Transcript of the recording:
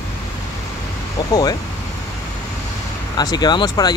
Ojo, ¿eh? Así que vamos para allá.